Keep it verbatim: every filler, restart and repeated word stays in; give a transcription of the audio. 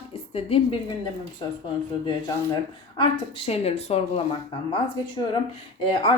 İstediğim bir gündemim söz konusu diyor canlarım. Artık bir şeyleri sorgulamaktan vazgeçiyorum. E,